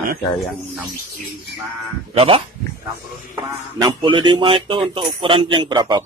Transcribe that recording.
Ada yang 65. Berapa? 65. 65 itu untuk ukuran yang berapa?